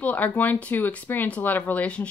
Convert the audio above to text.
People are going to experience a lot of relationship